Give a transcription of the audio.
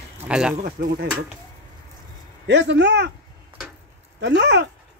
आला. बघ कसलं मोठं आहे बघ. हे तनु, तनु.